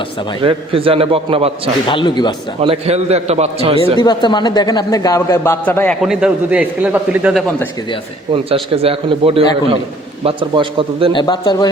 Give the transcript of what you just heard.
বাচ্চা ভাই। রেড ফিজিয়ানে বকনা বাচ্চা। জি, ভাল্লুকি বাচ্চা। অনেক হেলদি একটা বাচ্চা হয়েছে। হেলদি বাচ্চা মানে দেখেন আপনি বাচ্চাটা এখনই যদি স্কেলের বা তুলে দেওয়া যায় 50 কেজি আছে। 50 কেজি এখনই বডি ওয়েট এখনই। হবে। বাচ্চার বয়স কতদিন? বাচ্চার বয়স।